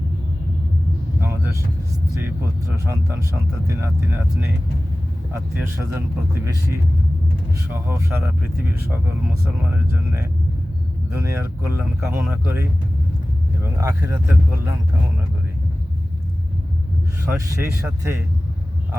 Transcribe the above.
আমাদের স্ত্রী, পুত্র, সন্তান, সন্ততি, নাতি, নাতনি, আত্মীয় স্বজন, প্রতিবেশী সহ সারা পৃথিবীর সকল মুসলমানের জন্যে দুনিয়ার কল্যাণ কামনা করি এবং আখিরাতের কল্যাণ কামনা করি। সেই সাথে।